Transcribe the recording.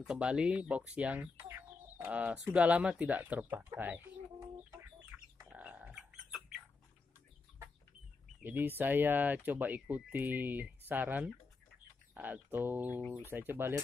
Kembali box yang sudah lama tidak terpakai. Nah, jadi saya coba ikuti saran atau saya coba lihat.